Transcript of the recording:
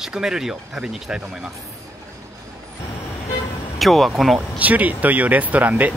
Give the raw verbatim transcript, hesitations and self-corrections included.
シュクメルリを食べに行きたいと思います。今日はこのチュリというレストランで。